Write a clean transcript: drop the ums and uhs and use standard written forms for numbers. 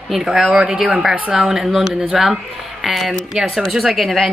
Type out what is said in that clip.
Need to go out, or they do in Barcelona and London as well. Yeah, so it's just like an event.